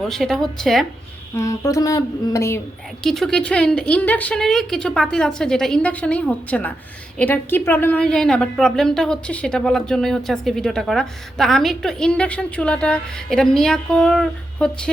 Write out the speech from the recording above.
সেটা হচ্ছে প্রথমে মানে কিছু কিছু ইন্ডাকশানেরই কিছু পাতিল আছে যেটা ইন্ডাকশানেই হচ্ছে না। এটার কি প্রবলেম আমি জানি না, বাট প্রবলেমটা হচ্ছে সেটা বলার জন্যই হচ্ছে আজকে ভিডিওটা করা। তো আমি একটু ইন্ডাকশান চুলাটা, এটা মিয়াকোর হচ্ছে।